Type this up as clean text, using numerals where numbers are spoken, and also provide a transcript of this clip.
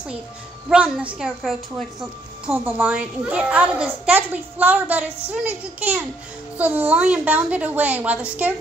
Sleep. Run, the Scarecrow told the lion, and get out of this deadly flower bed as soon as you can. So the lion bounded away while the